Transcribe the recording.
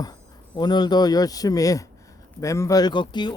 오늘도 열심히 맨발 걷기.